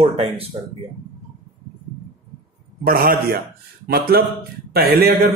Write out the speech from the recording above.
Times कर दिया, बढ़ा दिया। मतलब पहले अगर